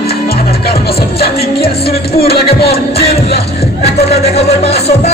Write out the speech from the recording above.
आधार card सब जाति के सुनितपुर लगे मोर जिला। एकता देखाबै।